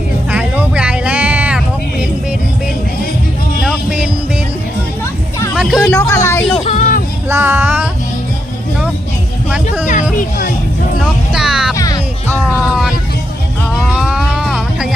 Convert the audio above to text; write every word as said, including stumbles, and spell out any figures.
ถ่ายรูปใหญ่แล้ว นกบินบินบิน นกบินบิน มันคือนกอะไรลูกเหรอ นก มันคือ นกจาบปีกอ่อน อ๋อ มันข